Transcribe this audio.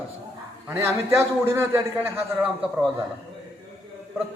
आणि आम्ही त्याच ओढीनं त्या ठिकाणी हा सगळा आमचा प्रवास झाला.